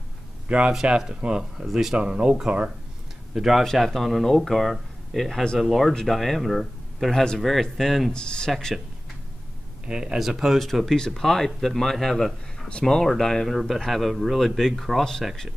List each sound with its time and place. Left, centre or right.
0.5 s speech: centre
2.0 s speech: centre
5.6 s speech: centre
9.8 s speech: centre
10.1 s speech: centre